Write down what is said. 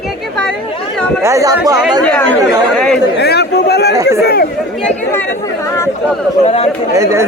এই যে আপু, আমার এই যে।